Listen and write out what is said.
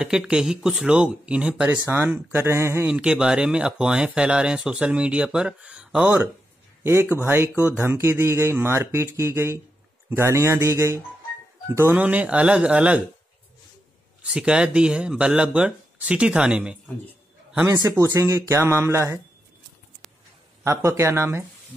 Market के ही कुछ लोग इन्हें परेशान कर रहे हैं, इनके बारे में अफवाहें फैला रहे हैं सोशल मीडिया पर, और एक भाई को धमकी दी गई, मारपीट की गई, गालियां दी गई। दोनों ने अलग अलग शिकायत दी है बल्लभगढ़ सिटी थाने में। हम इनसे पूछेंगे क्या मामला है। आपका क्या नाम है?